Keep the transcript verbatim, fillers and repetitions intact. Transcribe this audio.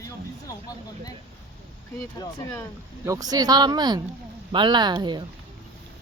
괜히 다치면. 역시 사람은 말라야 해요.